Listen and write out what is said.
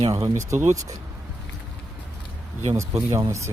Агро місто Луцьк. Є у нас по наявності.